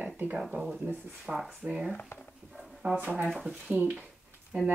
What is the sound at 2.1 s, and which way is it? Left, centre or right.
Speech, left.